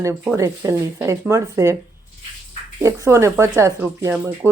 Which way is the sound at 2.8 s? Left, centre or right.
Centre.